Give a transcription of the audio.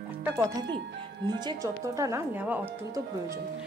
একটা কথা কি, নিজের যত্নটা না নেওয়া অত্যন্ত প্রয়োজন।